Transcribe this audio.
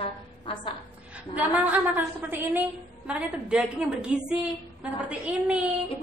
masak. Gak mau ah makan seperti ini. Makanya itu daging yang bergizi, bukan seperti ini.